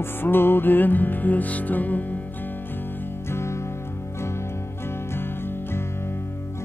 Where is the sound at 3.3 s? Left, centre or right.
Left.